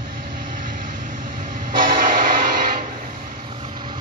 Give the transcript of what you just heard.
(no speech)